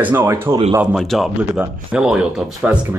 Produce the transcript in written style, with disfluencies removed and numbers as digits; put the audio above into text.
Guys know I totally love my job. Look at that. Hello YouTube, Spaz coming.